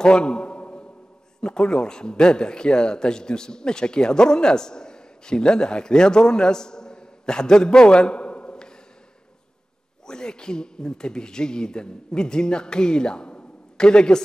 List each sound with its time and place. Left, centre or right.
0.0 s a sound: left
1.4 s a man's voice: left
10.0 s speech: centre